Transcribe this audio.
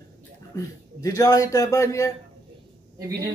Did y'all hit that button yet? If you didn't.